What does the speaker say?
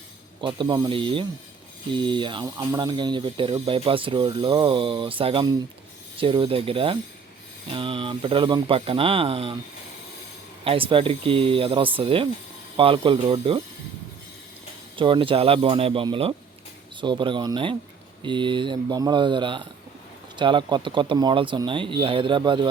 కొత్త బొమ్మలు ఇవి. ఈ అమ్మడానికి అని పెట్టారు. బైపాస్ రోడ్లో సగం చెరువు దగ్గర, పెట్రోల్ బంక్ పక్కన, ఐస్ ఫ్యాక్టరీకి ఎదురొస్తుంది, పాలకొల్లు రోడ్డు. చూడండి, చాలా బాగున్నాయి బొమ్మలు, సూపర్గా ఉన్నాయి. ఈ బొమ్మల దగ్గర చాలా కొత్త కొత్త మోడల్స్ ఉన్నాయి. ఈ హైదరాబాద్.